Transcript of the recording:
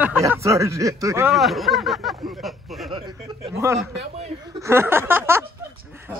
É a sarjeta. Mano. Minha mãe, viu?